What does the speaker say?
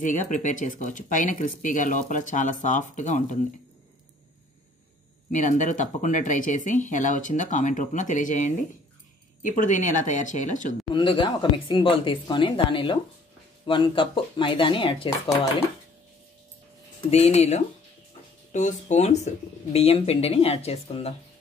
ఈజీగా ప్రిపేర్ చేసుకోవచ్చు. పైన క్రిస్పీగా, లోపల చాలా సాఫ్ట్గా ఉంటుంది. మీరందరూ తప్పకుండా ట్రై చేసి ఎలా వచ్చిందో కామెంట్ రూపంలో తెలియజేయండి. ఇప్పుడు దీన్ని ఎలా తయారు చేయాలో చూద్దాం. ముందుగా ఒక మిక్సింగ్ బౌల్ తీసుకొని దానిలో 1 కప్ మైదాని యాడ్ చేసుకోవాలి. దీనిలో 2 స్పూన్స్ బియ్యం పిండిని యాడ్ చేసుకుందాం.